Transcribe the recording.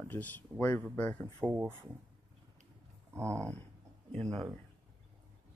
Just waver back and forth, you know.